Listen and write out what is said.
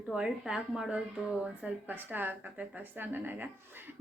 ಹೊಳ್ಳಿ ಪ್ಯಾಕ್ ಮಾಡೋದು ಒಂದು ಸ್ವಲ್ಪ ಕಷ್ಟ ಆಗತೈತೆ ಅಷ್ಟೇ ನನಗೆ.